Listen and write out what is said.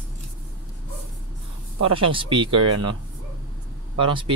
Para siyang speaker, ano. Parang speaker.